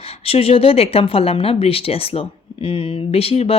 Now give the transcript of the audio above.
সূর্যোদয় দেখতাম পারলাম না, বৃষ্টি আসলো। বেশিরভাগ।